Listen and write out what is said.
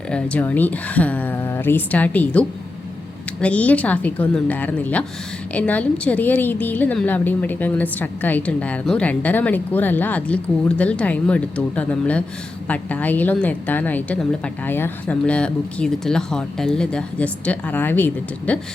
Journey restart ചെയ്തു. വലിയ ട്രാഫിക്കൊന്നും ഉണ്ടായിരുന്നില്ല, എന്നാലും ചെറിയ രീതിയിൽ നമ്മൾ അവിടെയും ഇവിടെയൊക്കെ അങ്ങനെ സ്ട്രക്കായിട്ടുണ്ടായിരുന്നു. 2.5 മണിക്കൂറല്ല, അതിൽ കൂടുതൽ ടൈം എടുത്തു കേട്ടോ നമ്മൾ പട്ടായയിലൊന്ന് എത്താനായിട്ട്. നമ്മൾ പട്ടായ നമ്മൾ ബുക്ക് ചെയ്തിട്ടുള്ള ഹോട്ടലിൽ ഇത് ജസ്റ്റ് അറൈവ് ചെയ്തിട്ടുണ്ട്.